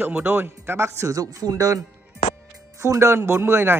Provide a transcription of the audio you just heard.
Triệu một đôi, các bác sử dụng full đơn. Full đơn 40 này.